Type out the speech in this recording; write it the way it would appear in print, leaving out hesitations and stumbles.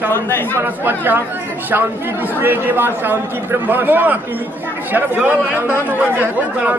शांति वनस्पत्यः शांति विश्वे देवा शांति ब्रह्मा शांति सर्व।